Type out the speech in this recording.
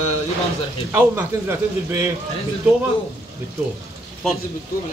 ليه منظر حلو. أول ما هتنزل بايه؟ هننزل بالتومه. بالتوم. بالتوم. اتفضل. ننزل بالثوم.